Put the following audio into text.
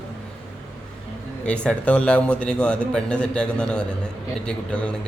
Case അടുത്ത കൊല്ലാകുമ്പോഴത്തേക്കും അത് പെണ്ണ് സെറ്റാക്കുന്നതാണ് പറയുന്നത്. പറ്റിയ കുട്ടികളുണ്ടെങ്കിൽ.